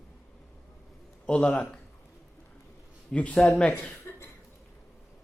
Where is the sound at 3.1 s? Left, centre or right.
Centre.